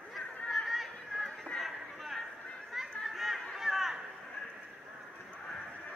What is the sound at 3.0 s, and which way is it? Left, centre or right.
Chatter, centre.